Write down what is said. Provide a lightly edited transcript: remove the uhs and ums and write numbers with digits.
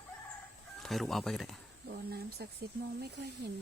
ถ่ายรูปเอาไปก็ได้ บ่อน้ำศักดิ์สิทธิ์มองไม่ค่อยเห็น